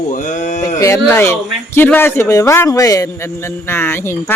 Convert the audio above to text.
เออ ไปแขวนไว้ คิดว่าสิไปวางไว้อันหน้าหิ้งพระ